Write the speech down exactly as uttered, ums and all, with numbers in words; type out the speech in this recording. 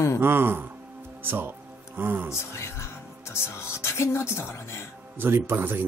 うん。そう。うん。それがあんたさ、畑になってたからね。そう、立派な畑に。